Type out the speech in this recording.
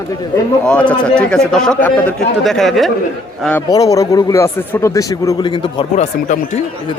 ও আচ্ছা আচ্ছা, ঠিক আছে। দর্শক আপনাদেরকে একটু দেখাই আগে। বড় বড় গরুগুলো আছে, ছোট দেশি গরুগুলি কিন্তু ভরপুর আছে মোটামুটি। এই যে।